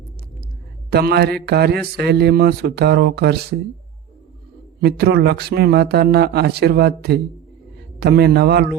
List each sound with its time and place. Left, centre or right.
0.9 s speech: right
4.8 s a man's voice: right